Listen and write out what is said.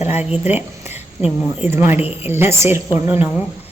ಥರ ಆಗಿದ್ದರೆ ನೀವು ಇದು ಮಾಡಿ ಎಲ್ಲ ಸೇರಿಕೊಂಡು ನಾವು.